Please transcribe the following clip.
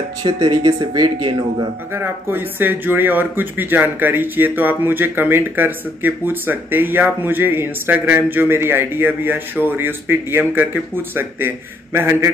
अच्छे तरीके से वेट गेन होगा। अगर आपको इससे जुड़ी और कुछ भी जानकारी चाहिए तो आप मुझे कमेंट कर के पूछ सकते हैं, या आप मुझे इंस्टाग्राम जो मेरी आईडी अभी यहाँ शो हो रही है उस पर डीएम करके पूछ सकते हैं। मैं 100